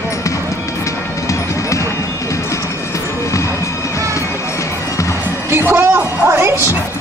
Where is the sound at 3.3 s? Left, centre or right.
Left.